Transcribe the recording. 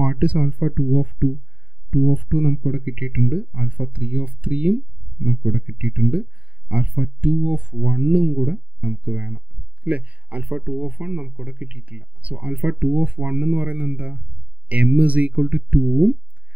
What is alpha 2 of 2? 2 of 2 നമുക്കിവിടെ കിട്ടിയിട്ടുണ്ട്. Alpha 3 of 3യും നമുക്കിവിടെ കിട്ടിയിട്ടുണ്ട്. ആൽഫ 2 ഓഫ് 1ഉം കൂടെ നമുക്ക് വേണം, അല്ലേ? ആൽഫ 2 ഓഫ് 1 നമുക്കിവിടെ കിട്ടിയിട്ടില്ല. So alpha 2 of 1 എന്ന് പറയുന്നത് എന്താ? M is equal to 2ഉം.